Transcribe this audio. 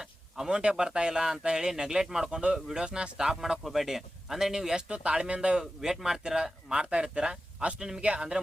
ಅಮೌಂಟೇ ಬರ್ತಾ ಇಲ್ಲ ಅಂತ ಹೇಳಿ ನೆಗ್ಲೆಕ್ಟ್ ಮಾಡ್ಕೊಂಡು ವಿಡಿಯೋಸ್ನ ಸ್ಟಾಪ್ ಮಾಡಕ್ ಹೋಗಬೇಡಿ. ಅಂದ್ರೆ ನೀವು ಎಷ್ಟು ತಾಳ್ಮೆಯಿಂದ ವೇಟ್ ಮಾಡ್ತಾ ಇರ್ತೀರಾ, ಅಷ್ಟು ನಿಮಗೆ ಅಂದ್ರೆ.